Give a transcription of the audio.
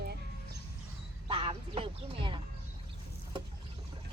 ตามสิเริ่มคือแม่น่ะ